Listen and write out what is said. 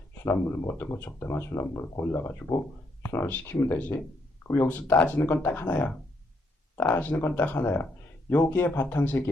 순환물을 뭐 어떤 거 적당한 순환물을 골라가지고 순환을 시키면 되지. 그럼 여기서 따지는 건 딱 하나야. 따지는 건 딱 하나야. 여기에 바탕색이.